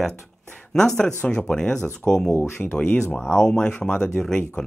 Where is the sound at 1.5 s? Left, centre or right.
Centre.